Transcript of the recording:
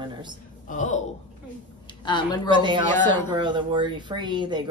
Winners. Oh. Monrovia. But they also grow the Worry Free. They